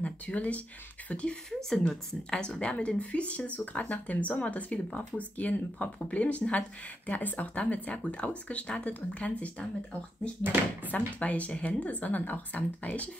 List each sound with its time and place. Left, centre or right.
0.0 s speech: left
1.8 s speech: centre
10.4 s speech: right
10.9 s speech: left